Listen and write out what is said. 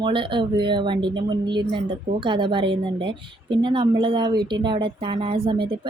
മോള് വണ്ടീന്റെ മുന്നിലിരുന്ന് എന്തൊക്കെയോ കഥ പറയുന്നുണ്ട്. പിന്നെ നമ്മളത് ആ വീട്ടിന്റെ അവിടെ എത്താനായ സമയത്ത് ഇപ്പോൾ.